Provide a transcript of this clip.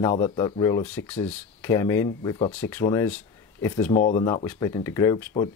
Now that the rule of sixes came in, we've got 6 runners. If there's more than that, we split into groups, but